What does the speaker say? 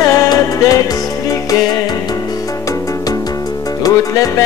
T'expliquer toutes les